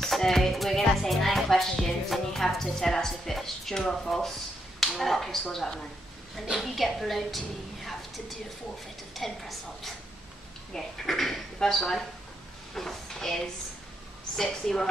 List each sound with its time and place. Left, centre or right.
0.0 s a woman's voice: centre
9.1 s a woman's voice: centre